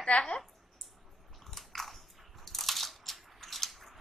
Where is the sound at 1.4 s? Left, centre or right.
Centre.